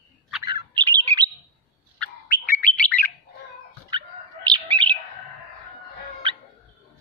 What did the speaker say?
(no speech)